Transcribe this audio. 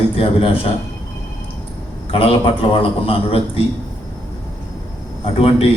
సాహిత్యాభిలాష, కళల పట్ల వాళ్ళకున్న అనురక్తి, అటువంటి.